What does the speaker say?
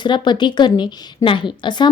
दुसरा पती करणे नाही असा.